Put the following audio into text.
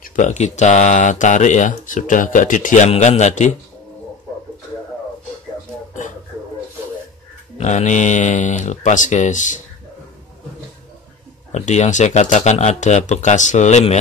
Coba kita tarik ya, sudah agak didiamkan tadi. Nah, ini lepas guys. Tadi yang saya katakan ada bekas lem ya.